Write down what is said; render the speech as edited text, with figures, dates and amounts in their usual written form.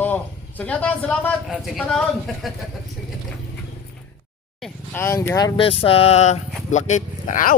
Oh, sige, salamat sa panahon. Ang giharvest sa Blakit. Tanaw.